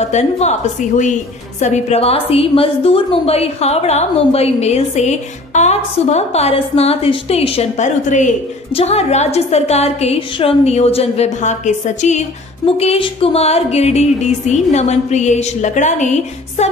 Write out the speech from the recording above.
वतन वापसी हुई। सभी प्रवासी मजदूर मुंबई हावड़ा मुंबई मेल से आज सुबह पारसनाथ स्टेशन पर उतरे, जहां राज्य सरकार के श्रम नियोजन विभाग के सचिव मुकेश कुमार, गिरिडीह डीसी नमन प्रियेश लकड़ा ने।